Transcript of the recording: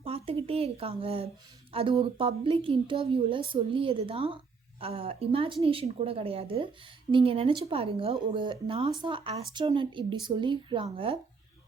பார்த்துக்கிட்டே இருக்காங்க. அது ஒரு பப்ளிக் இன்டர்வியூவில் சொல்லியது தான், இமேஜினேஷன் கூட கிடையாது. நீங்கள் நினச்சி பாருங்கள், ஒரு நாசா ஆஸ்ட்ரோனட் இப்படி சொல்லியிருக்கிறாங்க.